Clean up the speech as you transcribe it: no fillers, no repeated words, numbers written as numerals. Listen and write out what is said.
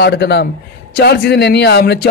8 ग्राम। चार चीज़ें लेनी है आपने।